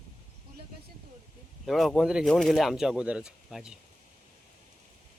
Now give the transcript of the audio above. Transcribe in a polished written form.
फुलं कसे तोडतील? हे बघा, कोणतरी घेऊन गेले आमच्या अगोदरच भाजी.